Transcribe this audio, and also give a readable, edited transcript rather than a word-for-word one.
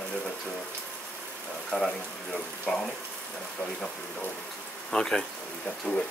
A little bit to coloring, a little bit browning. Then after we can put it in the oven too. Okay. So we can two way.